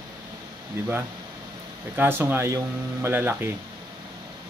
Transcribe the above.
Di ba? Eh, kaso nga yung malalaki.